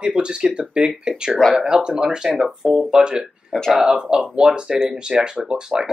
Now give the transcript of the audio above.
People just get the big picture, right? Help them understand the full budget of what a state agency actually looks like.